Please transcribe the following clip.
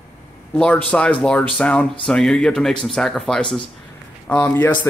Large size, large sound, so you have to make some sacrifices. Yes,